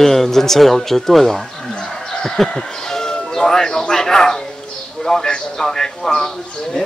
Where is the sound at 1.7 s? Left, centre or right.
Centre.